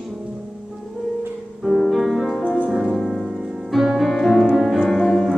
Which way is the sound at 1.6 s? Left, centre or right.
Centre.